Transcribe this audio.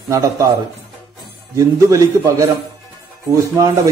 നടത്താറ്. ജന്തുബലിക്ക് പകരം കൂഷ്മാണ്ഡ.